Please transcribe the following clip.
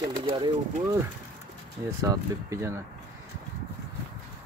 जल्दी जा रहे हैं ऊपर। ये साथ में पिजन है।